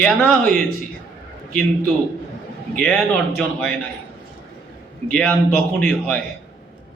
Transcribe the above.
জ্ঞানা হয়েছি, কিন্তু জ্ঞান অর্জন হয় নাই। জ্ঞান তখনই হয়।